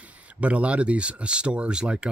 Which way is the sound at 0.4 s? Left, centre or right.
Right.